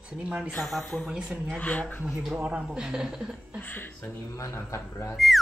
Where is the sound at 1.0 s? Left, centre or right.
Centre.